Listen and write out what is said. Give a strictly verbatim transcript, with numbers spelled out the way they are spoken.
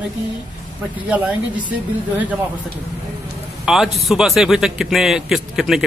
की प्रक्रिया लाएंगे जिससे बिल जो है जमा हो सके। आज सुबह से अभी तक कितने किस कितने।